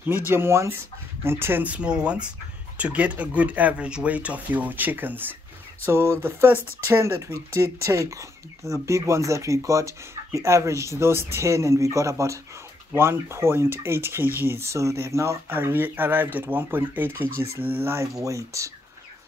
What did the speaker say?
Medium ones and 10 small ones to get a good average weight of your chickens. So the first 10 that we did take, the big ones that we got, we averaged those 10 and we got about 1.8 kgs. So they have now arrived at 1.8 kgs live weight.